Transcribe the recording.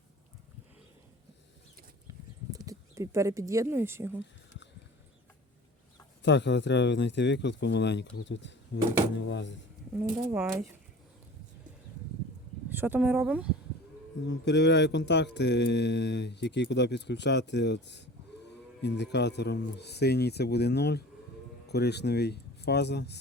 То ти перепід'єднуєш його? Так, але треба знайти викрутку маленьку, бо тут велика не влазить. Ну давай. Що то ми робимо? Ну, перевіряю контакти, які куди підключати. От індикатором синій це буде 0, коричневий фаза.